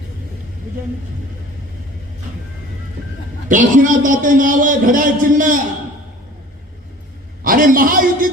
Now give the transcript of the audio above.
काशीनाथ दाते नाव आहे, घड्याळ चिन्ह आणि महायुती.